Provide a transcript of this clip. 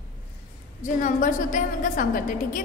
जो नंबर्स होते हैं उनका सम करते हैं, ठीक है।